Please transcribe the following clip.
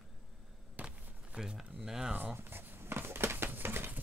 But yeah, now.